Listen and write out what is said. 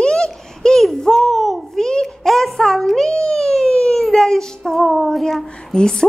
E vou ouvir essa linda história. Isso.